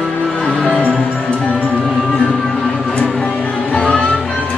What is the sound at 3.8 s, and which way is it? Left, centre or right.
Music, left.